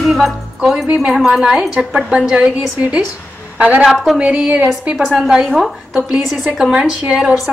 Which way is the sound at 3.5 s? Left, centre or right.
Right.